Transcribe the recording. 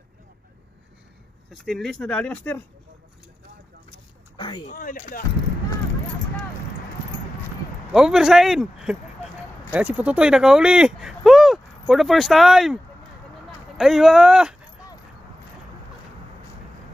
Sa stainless na dali, master. Ay. Huwag mo persahin. Ayan si Pututoy nakahuli. Woo! For the first time. Ay, wa.